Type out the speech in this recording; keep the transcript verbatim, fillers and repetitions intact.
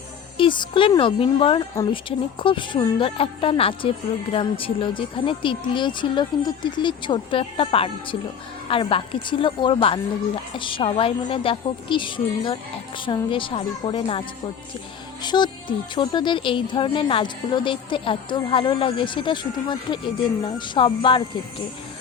স্কুলের নবীনবরণ অনুষ্ঠানে খুব সুন্দর একটা নাচের প্রোগ্রাম ছিল, যেখানে তিতলিও ছিল, কিন্তু তিতলির ছোট্ট একটা পার্ট ছিল আর বাকি ছিল ওর বান্ধবীরা। আর সবাই মিলে দেখো কি সুন্দর একসঙ্গে শাড়ি পরে নাচ করছে। সত্যি ছোটদের এই ধরনের নাচগুলো দেখতে এত ভালো লাগে, সেটা শুধুমাত্র এদের নয়, সবার ক্ষেত্রে।